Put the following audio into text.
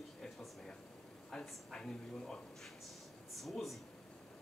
Etwas mehr als 1 Million Euro. 2-7.